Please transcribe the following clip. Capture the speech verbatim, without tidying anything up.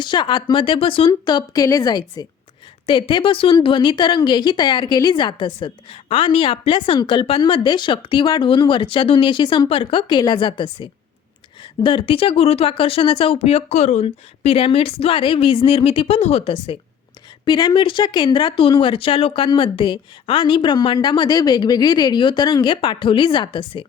च्या आतमध्ये बसून तप केले जायचे. तेथे बसून ध्वनितरंगेही तयार केली जात असत आणि आपल्या संकल्पांमध्ये शक्ती वाढवून वरच्या दुनियेशी संपर्क केला जात असे. धरतीच्या गुरुत्वाकर्षणाचा उपयोग करून पिरॅमिड्सद्वारे वीज निर्मिती पण होत असे. पिरॅमिड्सच्या केंद्रातून वरच्या लोकांमध्ये आणि ब्रह्मांडामध्ये वेगवेगळी रेडिओ तरंगे पाठवली जात असे.